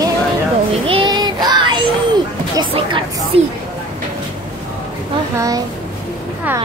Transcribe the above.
Going in. Ay! Yes, I got to see. Oh, hi. Hi.